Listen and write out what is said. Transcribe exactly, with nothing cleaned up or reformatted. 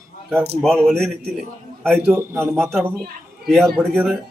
ಕಾರ್ಯಕ್ರಮ ಭಾಳ ಒಳ್ಳೆಯ ರೀತಿಯಲ್ಲಿ ಆಯಿತು. ನಾನು ಮಾತಾಡೋದು ಪಿ ಆರ್ ಬಡಗೇರ.